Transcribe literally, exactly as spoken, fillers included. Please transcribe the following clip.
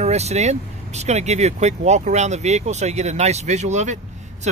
Interested in. I'm just gonna give you a quick walk around the vehicle so you get a nice visual of it. It's a